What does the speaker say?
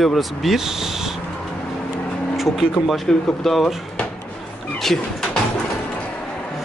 Burası bir. Çok yakın başka bir kapı daha var. İki.